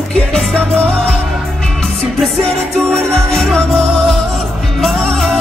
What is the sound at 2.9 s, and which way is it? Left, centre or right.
Music, centre.